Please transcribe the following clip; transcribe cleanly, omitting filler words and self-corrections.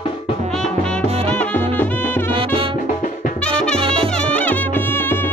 (no speech)